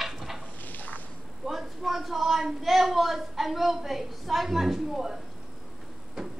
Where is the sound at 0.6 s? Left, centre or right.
Left.